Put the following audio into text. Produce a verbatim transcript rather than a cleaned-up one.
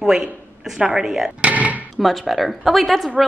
Wait, it's not ready yet. Much better. Oh wait, that's really